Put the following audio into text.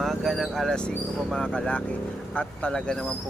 Umaga ng alas 5 po mga kalaki at talaga naman po.